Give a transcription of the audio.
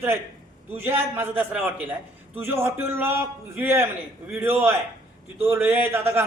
आहेत तुझ्या, माझं दसरा हॉटेल आहे, तुझ्या हॉटेलला हे आहे म्हणे, व्हिडिओ आहे तिथं लय आहेत आता.